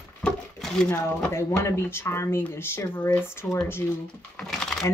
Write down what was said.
You know, they want to be charming and chivalrous towards you. And